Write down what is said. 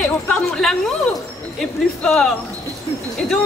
Oh, pardon, l'amour est plus fort. Et donc,